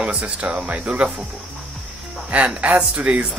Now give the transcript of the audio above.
Younger sister, my Durga Fupu. And as today is